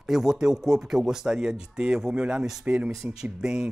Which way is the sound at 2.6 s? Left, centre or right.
Centre.